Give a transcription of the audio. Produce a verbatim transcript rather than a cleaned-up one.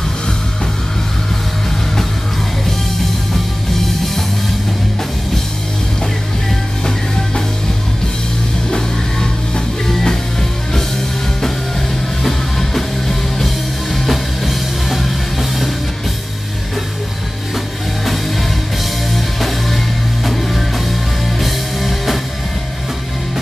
(no speech)